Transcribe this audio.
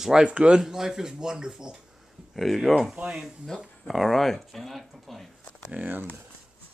Is life good? Life is wonderful. There you go. Complain. Nope. All right. Cannot complain. And.